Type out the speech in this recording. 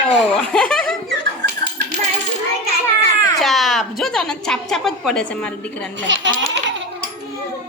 ચાપ જો તને છાપ છાપ જ પડે છે મારા દીકરાને. લે.